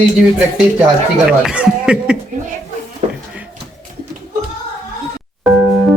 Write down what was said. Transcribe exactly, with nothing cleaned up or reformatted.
જેવી પ્રેક્ટિસ છે આજથી કરવાની.